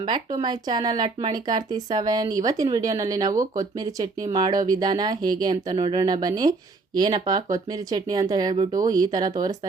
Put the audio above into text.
Back to my channel @ManiKarthi7. ಇವತ್ತಿನ ವಿಡಿಯೋನಲ್ಲಿ ನಾವು ಕೊತ್ತಂಬರಿ ಚಟ್ನಿ ಮಾಡೋ ವಿಧಾನ ಹೇಗೆ ಅಂತ ನೋಡೋಣ ಬನ್ನಿ. ಏನಪ್ಪ ಕೊತ್ತಂಬರಿ ಚಟ್ನಿ ಅಂತ ಹೇಳ್ಬಿಟ್ಟು ಈ ಥರ ತೋರಿಸ್ತಾ.